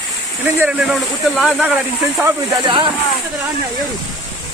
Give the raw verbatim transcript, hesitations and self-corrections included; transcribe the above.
இளைஞர்கள் ஒண்ணு குத்துடலாம். என்ன கடை, நீங்க செஞ்சு சாப்பிடுங்க ஜாலியா. ஏறி.